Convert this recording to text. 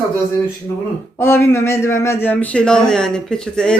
Alacağız Zeynep şimdi bunu. Valla bilmiyorum, eldiven meldiven bir şeyle al yani. Peçete.